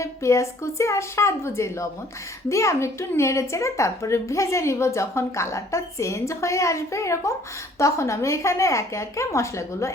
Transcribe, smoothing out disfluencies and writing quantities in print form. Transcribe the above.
পেঁয়াজ কুচি আর স্বাদ বুঝে লবণ দিয়ে আমি একটু নেড়ে চেড়ে তারপরে ভেজে নিব। যখন কালারটা চেঞ্জ হয়ে আসবে এরকম, তখন আমি এখানে একে একে মশলাগুলো